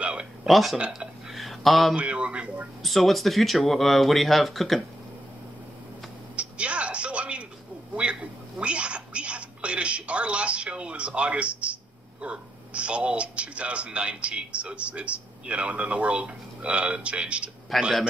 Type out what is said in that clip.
That way. Awesome. Hopefully there will be more. So what's the future? What do you have cooking? Yeah, so I mean, we haven't played a our last show was August or fall 2019. So it's you know, and then the world changed. Pandemic.